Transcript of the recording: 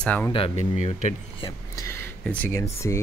Sound have been muted here, as you can see.